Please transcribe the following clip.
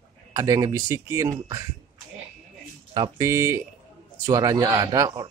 Ada yang ngebisikin, tapi suaranya ada.